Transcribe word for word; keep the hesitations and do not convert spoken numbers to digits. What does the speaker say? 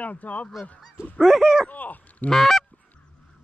On top of Right here. Oh.